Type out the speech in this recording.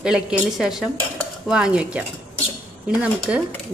ഇളക്കിയതിന് ശേഷം വാങ്ങി വയ്ക്കാം. ഇനി നമുക്ക്